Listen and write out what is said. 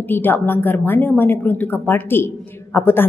Tidak melanggar mana-mana peruntukan parti. Apatah